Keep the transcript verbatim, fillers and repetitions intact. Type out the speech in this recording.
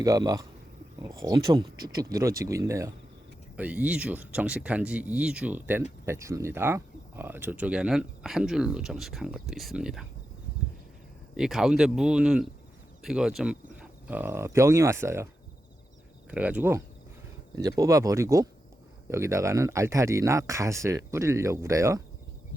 가 막 엄청 쭉쭉 늘어지고 있네요. 이 주 정식한 지 이 주 된 배추입니다. 어, 저쪽에는 한 줄로 정식한 것도 있습니다. 이 가운데 무는 이거 좀 어, 병이 왔어요. 그래가지고 이제 뽑아 버리고 여기다가는 알타리나 갓을 뿌리려고 그래요.